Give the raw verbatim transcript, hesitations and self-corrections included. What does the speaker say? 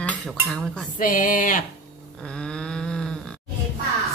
เดี๋ยวค้างไว้ก่อน แซ่บ อ่า